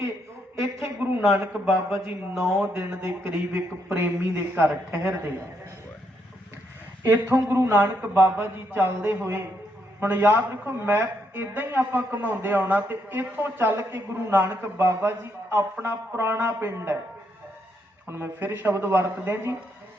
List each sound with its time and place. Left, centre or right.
0.5 s a man's voice: right
1.2 s a man's voice: centre
2.7 s a woman's voice: right
7.0 s a woman's voice: right
18.1 s a woman's voice: right